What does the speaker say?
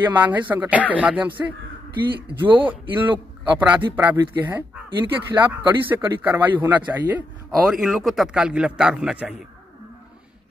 ये मांग है संगठन के माध्यम से कि जो इन लोग अपराधी प्रावृत्ति के हैं, इनके खिलाफ कड़ी से कड़ी कार्रवाई होना चाहिए और इन लोग को तत्काल गिरफ्तार होना चाहिए।